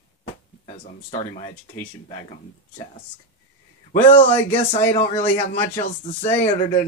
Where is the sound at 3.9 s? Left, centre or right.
Centre.